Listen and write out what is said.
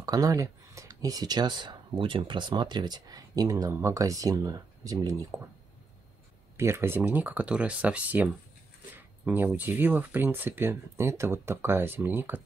Канале. И сейчас будем просматривать именно магазинную землянику. Первая земляника, которая совсем не удивила, в принципе, это вот такая земляника.